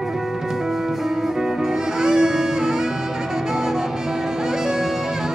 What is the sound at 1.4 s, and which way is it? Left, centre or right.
Music, centre.